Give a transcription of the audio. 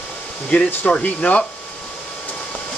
And get it start heating up.